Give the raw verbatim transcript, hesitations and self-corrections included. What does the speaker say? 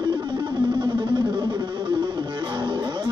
(no speech)